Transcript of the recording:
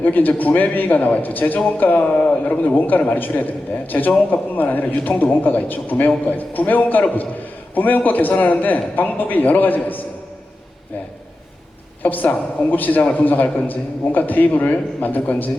여기 이제 구매비가 나와 있죠. 제조원가, 여러분들 원가를 많이 줄여야 되는데 제조원가뿐만 아니라 유통도 원가가 있죠. 구매원가. 구매원가를 보죠. 구매원가 계산하는데 방법이 여러 가지가 있어요. 네. 협상, 공급시장을 분석할 건지, 원가 테이블을 만들 건지.